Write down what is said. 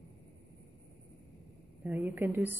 Now you can do